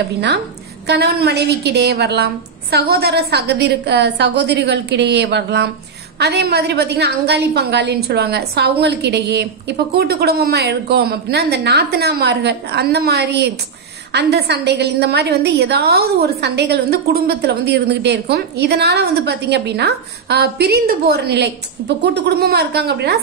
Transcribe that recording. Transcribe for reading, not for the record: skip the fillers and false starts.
அப்படின்னா கணவன் மனைவிக்கிடையே வரலாம், சகோதர சகோதரிகளுக்கிடையே வரலாம். அதே மாதிரி பார்த்தீங்கன்னா அங்காளி பங்காளின்னு சொல்லுவாங்க. ஸோ அவங்களுக்கு இடையே இப்போ கூட்டு குடும்பமாக இருக்கோம் அப்படின்னா அந்த நாத்தனாமார்கள் அந்த மாதிரி அந்த சண்டைகள், இந்த மாதிரி வந்து ஏதாவது ஒரு சண்டைகள் வந்து குடும்பத்துல வந்து இருந்துகிட்டே இருக்கும். இதனால வந்து பாத்தீங்க அப்படின்னா பிரிந்து போற நிலை. இப்ப கூட்டு குடும்பமா இருக்காங்க அப்படின்னா.